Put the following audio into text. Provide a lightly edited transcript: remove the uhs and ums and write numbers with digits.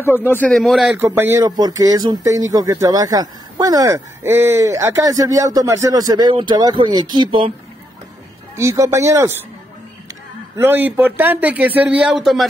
No se demora el compañero porque es un técnico que trabaja. Bueno, acá en Serviauto Marcelo se ve un trabajo en equipo. Y compañeros, lo importante que Serviauto Marcelo.